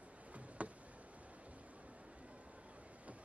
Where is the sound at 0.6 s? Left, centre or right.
Right.